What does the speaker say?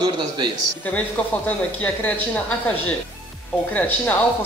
Dor nas veias. E também ficou faltando aqui a creatina AKG, ou creatina alfa.